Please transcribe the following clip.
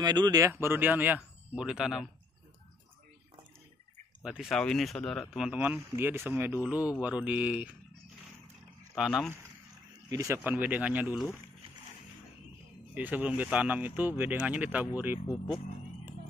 Semai dulu dia, baru dia anu ya, baru ditanam. Berarti sawi ini saudara teman-teman, dia disemai dulu baru ditanam. Jadi siapkan bedengannya dulu. Jadi sebelum ditanam itu bedengannya ditaburi pupuk.